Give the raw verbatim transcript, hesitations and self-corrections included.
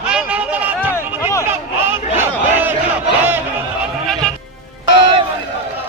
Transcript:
Narendra Chakraborty.